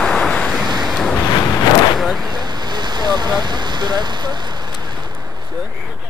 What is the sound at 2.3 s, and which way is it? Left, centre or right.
Vehicle, right.